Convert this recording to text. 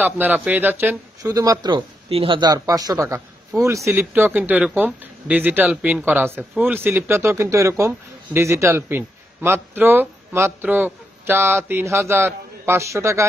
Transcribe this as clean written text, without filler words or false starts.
আপনারা পেয়ে যাচ্ছেন শুধুমাত্র 3500 টাকা। ফুল স্লিপটাও কিন্তু এরকম ডিজিটাল প্রিন্ট করা আছে, ফুল স্লিপটাতেও কিন্তু এরকম ডিজিটাল প্রিন্ট। মাত্র মাত্র 3500 টাকায়।